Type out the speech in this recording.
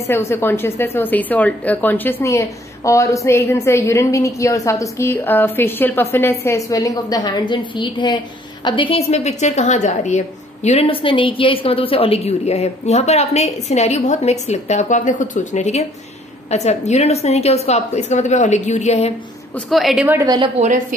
है, उसे कॉन्शियसनेस में वो सही से कॉन्शियस नहीं है और उसने एक दिन से यूरिन भी नहीं किया और साथ उसकी फेशियल पफनेस है, swelling of the hands and feet है। अब देखें इसमें पिक्चर कहाँ जा रही है। यूरिन उसने नहीं किया, इसका मतलब उसे ओलिग्यूरिया है। यहाँ पर आपने सिनेरियो बहुत मिक्स लगता है आपको, आपने खुद सोचना है, ठीक है। अच्छा, यूरिन उसने नहीं किया, उसको आपको इसका मतलब ओलिग्यूरिया है, उसको एडेमा डेवलप हो रहा है।